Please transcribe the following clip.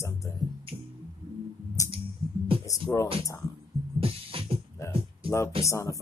Something. It's growing time. Yeah. Love personified.